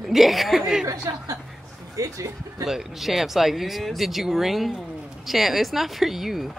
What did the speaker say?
Yeah. Itchy. Look, Champ's like, did you ring? Champ, it's not for you.